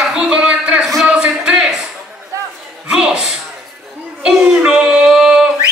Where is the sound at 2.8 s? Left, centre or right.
Centre.